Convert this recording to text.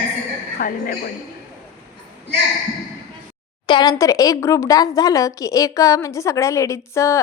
खाली नाही कोणी. त्यानंतर एक ग्रुप डान्स झालं की एक म्हणजे सगळ्या लेडीजचं.